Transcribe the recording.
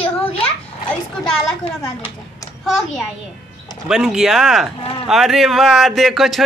हो गया और इसको डाला को लगा देते हैं। हो गया ये बन गया। हाँ। अरे वाह, देखो।